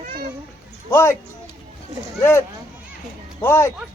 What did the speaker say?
White, red, white.